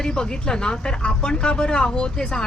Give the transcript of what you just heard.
जरी बघितलं ना, तर आपण का बरं आहोत हे झाड.